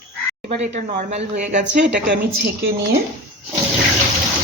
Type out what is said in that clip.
এবার এটা নর্মাল হয়ে গেছে, এটাকে আমি ছেঁকে নিয়ে।